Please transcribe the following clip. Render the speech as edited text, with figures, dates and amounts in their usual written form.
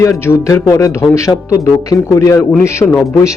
যুদ্ধের পরে ধ্বংসাপ্ত দক্ষিণ কোরিয়ার 1990